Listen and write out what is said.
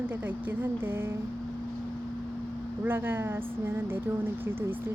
데가 있긴 한데 올라갔으면 내려오는 길도 있을.